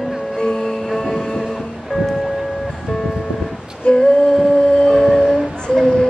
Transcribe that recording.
你。叶子。